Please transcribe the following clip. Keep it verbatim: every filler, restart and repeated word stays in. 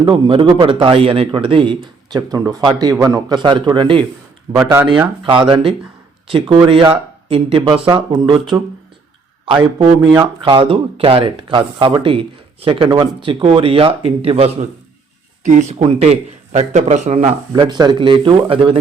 మెరుగుపడతాయి అనేటువంటిది చెప్తుండు. Forty one ఒక్కసారి చూడండి. బటానియా కాదండి, చికోరియా ఇంటిబస ఉండొచ్చు, ఐపోమియా కాదు, క్యారెట్ కాదు. కాబట్టి సెకండ్ వన్ చికోరియా ఇంటిబస్ తీసుకుంటే రక్త ప్రసరణ, బ్లడ్ సర్క్యులేటివ్, అదేవిధంగా.